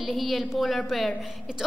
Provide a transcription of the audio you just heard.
اللي هي ال polar bear. It.